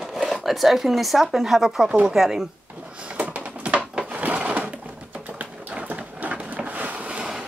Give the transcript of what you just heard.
Let's open this up and have a proper look at him.